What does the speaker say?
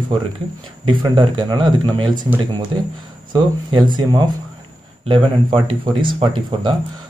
4 இருக்குது, டிஃப்ரெண்ட்டாக இருக்கிறதுனால அதுக்கு நம்ம எல்சிஎம் எடுக்கும்போது, so LCM of 11 and 44 is 44 தான்.